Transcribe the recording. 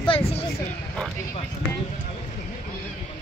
¿Puedo decirle eso?